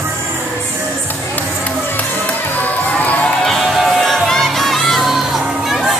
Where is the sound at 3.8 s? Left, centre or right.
Centre.